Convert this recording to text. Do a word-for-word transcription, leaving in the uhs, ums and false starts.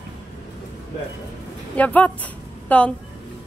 Ja, wat dan?